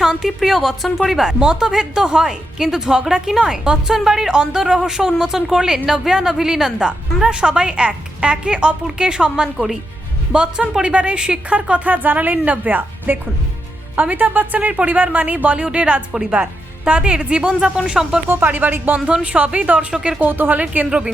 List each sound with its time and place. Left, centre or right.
0.0 s a woman's voice: centre
1.1 s a woman's voice: centre
10.3 s a woman's voice: right
11.4 s a woman's voice: right
17.7 s speech: centre
18.3 s speech: right
18.9 s a woman's voice: right
19.2 s a woman's voice: right
19.9 s a woman's voice: centre
20.1 s speech: right